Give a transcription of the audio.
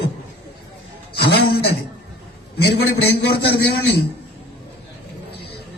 అలా ఉండాలి. మీరు కూడా ఇప్పుడు ఏం కోరుతారు దేవుణ్ణి?